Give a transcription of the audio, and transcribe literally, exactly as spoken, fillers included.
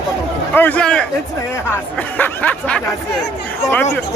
Oh, sɛ. Enti na yɛ Hearts. So ade aseɛ. Mate.